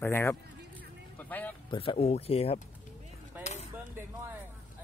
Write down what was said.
ไปไหนครับ เปิดไฟครับ เปิดไฟโอเคครับ ไปเบิ้งเด็กน้อย